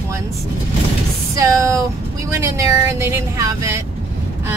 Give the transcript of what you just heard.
Ones. So we went in there and they didn't have it.